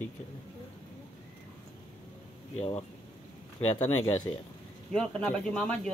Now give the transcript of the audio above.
Tiga. Ya, kelihatannya guys ya. Jul, kena baju mama, Jul.